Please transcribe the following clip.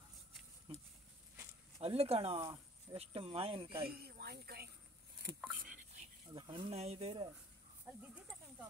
ಅಲ್ಲಿ ಕಾಣೋ ಎಷ್ಟು ಮಾವಿನಕಾಯಿ. ಅದು ಹಣ್ಣು ಐದೇರೆ. ಅಲ್ಲಿ ಬಿದ್ದಿತ್ತ ಕಣ್ಕ.